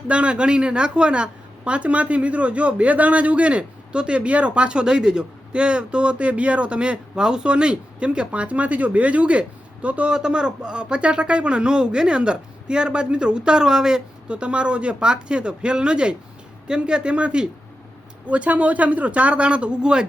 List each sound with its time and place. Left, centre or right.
0.1 s a woman's voice: right
10.1 s a woman's voice: centre